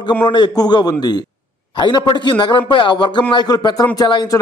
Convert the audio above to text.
వర్గంలోనే ఎక్కువగా ఉంది. అయినప్పటికీ నగరంపై ఆ వర్గం నాయకులు పెత్తనం చెలాయించడం.